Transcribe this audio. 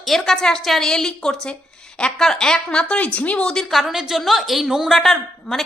এর কাছে আসছে আর এ লিক করছে। একমাত্র এই ঝিমি বৌদির কারণের জন্য এই নোংরাটার মানে।